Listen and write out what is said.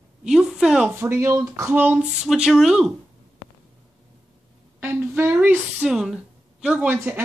You fell for the old clone switcheroo. And very soon, you're going to